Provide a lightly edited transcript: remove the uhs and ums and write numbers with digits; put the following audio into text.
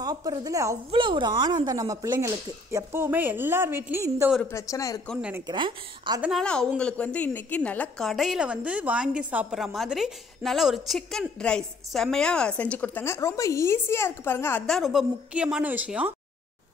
சாப்பிட்றதுல அவ்வளோ ஒரு ஆனந்தம் நம்ம பிள்ளைங்களுக்கு. எப்போவுமே எல்லார் வீட்லேயும் இந்த ஒரு பிரச்சனை இருக்கும்னு நினைக்கிறேன். அதனால் அவங்களுக்கு வந்து இன்றைக்கி நல்லா கடையில் வந்து வாங்கி சாப்பிட்ற மாதிரி நல்லா ஒரு சிக்கன் ரைஸ் செம்மையாக செஞ்சு கொடுத்தாங்க. ரொம்ப ஈஸியாக இருக்குது பாருங்கள். அதுதான் ரொம்ப முக்கியமான விஷயம்.